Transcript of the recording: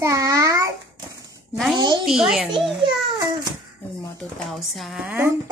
19. Yung mga 2000.